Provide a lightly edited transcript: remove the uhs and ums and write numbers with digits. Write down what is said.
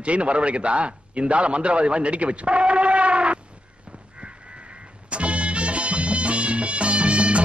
Chain வரவழைக்கத்தான் இந்த ஆள மந்திரவாதி மாதிரி நடிக்க வச்சு.